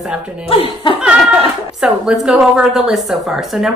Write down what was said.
Afternoon. So let's go over the list so far. So number